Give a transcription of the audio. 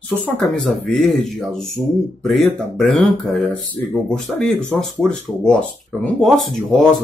Se fosse uma camisa verde, azul, preta, branca, eu gostaria, que são as cores que eu gosto. Eu não gosto de rosa,